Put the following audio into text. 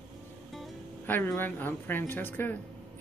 Hi everyone, I'm Francesca.